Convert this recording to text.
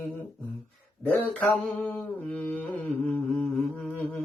เด้อคำ